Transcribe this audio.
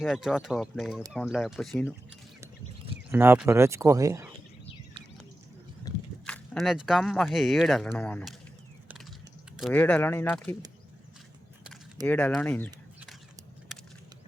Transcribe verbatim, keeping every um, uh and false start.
છે ચોથો આપણે ફોન લાવ્યા પછીનો. અને આપણો રચકો છે અને જ કામમાં છે એડા લણવાનો, તો એડા લણી નાખી, એડા લણીને.